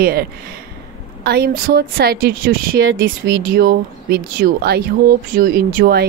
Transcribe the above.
I am so excited to share this video with you. I hope you enjoy.